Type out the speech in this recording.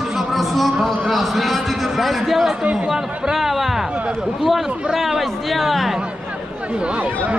За бросок. Да сделай ты уклон вправо! Уклон вправо сделай!